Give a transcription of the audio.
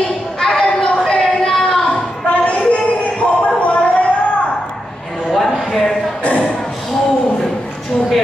I have no hair now. ตอนนี้พี่ไม่มีผมบนหัวเลยอ่ะ And one hair hold two hair.